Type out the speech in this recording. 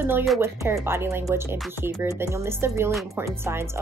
Familiar with parrot body language and behavior, then you'll miss the really important signs